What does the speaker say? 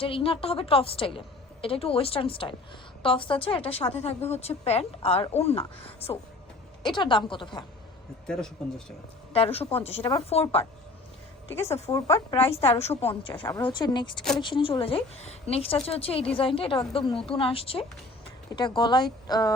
এটার ইনারটা হবে টপ স্টাইলে, এটা একটু western style tops আছে। এটার সাথে থাকবে হচ্ছে প্যান্ট আর ওড়না। সো এটার দাম কত ভাইয়া? 1350 টাকা। 1350। এটা আবার ফোর পার্ট, ঠিক আছে? Four part, price 1350। আমরা হচ্ছে নেক্সট কালেকশনে চলে যাই। নেক্সট আছে হচ্ছে এই ডিজাইনটা, এটা একদম নতুন আসছে। এটা গলায়।